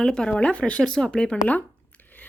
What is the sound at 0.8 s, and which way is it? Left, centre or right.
Speech, centre.